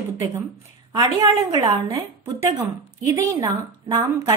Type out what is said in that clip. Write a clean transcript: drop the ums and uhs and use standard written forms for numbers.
புத்தகம், அடையாளங்களான புத்தகம். இதை நாம்.